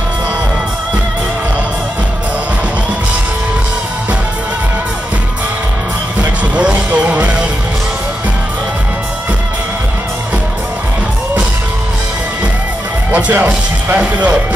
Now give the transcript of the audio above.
On and on and on. Makes the world go round. Watch out, she's backing up.